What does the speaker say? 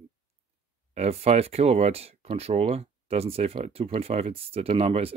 A 5 kilowatt controller. Doesn't say 2.5, it's the number is